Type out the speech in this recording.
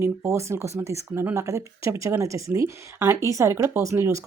నేను పర్సనల్ కోసం తీసుకున్నాను. నాకైతే పిచ్చ పిచ్చగా నచ్చేసింది. అండ్ ఈ సారీ కూడా పర్సనల్ యూస్.